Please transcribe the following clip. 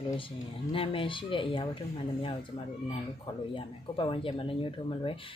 လို့ရှိရင်နာမည်ရှိတဲ့အရာဝတ္ထုမှန်သမျှကိုကျမတို့နာမ်လို့ခေါ်လို့ရမယ်။ကိုယ့်ပတ်ဝန်းကျင်မှာလက်ညှိုးထိုးမလွဲ။